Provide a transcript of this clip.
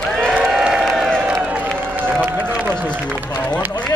Wir haben Männer, was wir Frauen. Und